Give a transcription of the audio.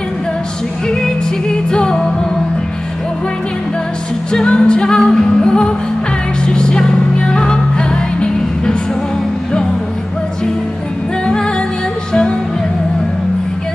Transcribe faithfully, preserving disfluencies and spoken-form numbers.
的是一起做梦，我怀念的是争吵以后还是想要爱你的冲动。我记得那年生日。